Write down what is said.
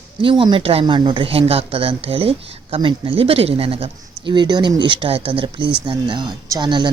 ನೀವು ಒಮ್ಮೆ ಟ್ರೈ ಮಾಡಿ ನೋಡ್ರಿ, ಹೆಂಗಾಗ್ತದೆ ಅಂಥೇಳಿ ಕಮೆಂಟ್ನಲ್ಲಿ ಬರೀರಿ ನನಗೆ. ಈ ವಿಡಿಯೋ ನಿಮ್ಗೆ ಇಷ್ಟ ಆಯ್ತಂದ್ರೆ ಪ್ಲೀಸ್ ನನ್ನ ಚಾನಲನ್ನು.